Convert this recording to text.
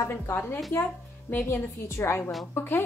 Haven't gotten it yet. Maybe in the future I will. Okay,